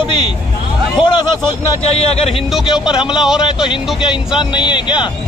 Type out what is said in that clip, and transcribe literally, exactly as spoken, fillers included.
भी थोड़ा सा सोचना चाहिए, अगर हिंदू के ऊपर हमला हो रहा है तो हिंदू क्या इंसान नहीं है क्या?